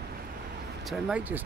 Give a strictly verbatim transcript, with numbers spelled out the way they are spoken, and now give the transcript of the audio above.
So it may just